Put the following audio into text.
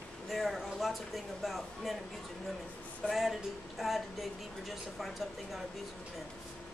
There are lots of things about men abusing women, but I had to dig deeper just to find something on abusive men.